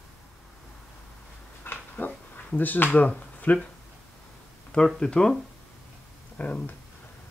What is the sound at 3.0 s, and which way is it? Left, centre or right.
Speech, left.